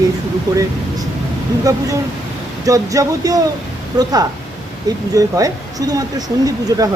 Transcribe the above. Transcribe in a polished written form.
শুরু করে দুর্গাপুজোর যাবতীয় প্রথা এই পুজোয় হয়, শুধুমাত্র সন্ধি পুজোটা হয়।